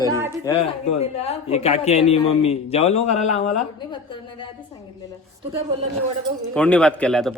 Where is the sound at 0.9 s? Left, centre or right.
Centre.